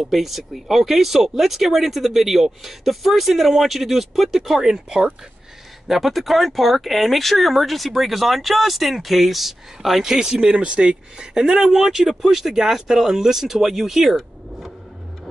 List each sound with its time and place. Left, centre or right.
0.1 s speech: centre
4.8 s speech: right
5.9 s speech: centre
10.1 s speech: centre